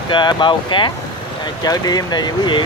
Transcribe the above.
Bàu Cát, chợ đêm này quý vị.